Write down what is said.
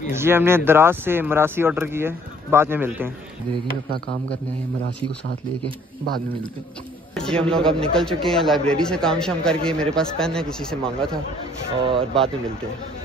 ये हमने दराज से मरासी ऑर्डर की है, बाद में मिलते हैं। लाइब्रेरी में अपना काम करने आए हैं, मरासी को साथ लेके, बाद में मिलते हैं। जी हम लोग अब निकल चुके हैं लाइब्रेरी से काम शाम करके। मेरे पास पेन है, किसी से मांगा था, और बाद में मिलते हैं।